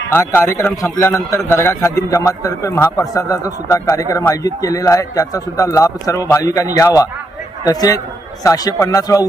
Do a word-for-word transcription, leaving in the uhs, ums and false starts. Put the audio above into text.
हा कार्यक्रम संपल्यानंतर दर्गा खादिम जमाततर्फे महाप्रसादाचा सुद्धा कार्यक्रम आयोजित केलेला आहे. त्याचा सुद्धा लाभ सर्व भाविकांनी घ्यावा. तसेच सहाशे पन्नासवा.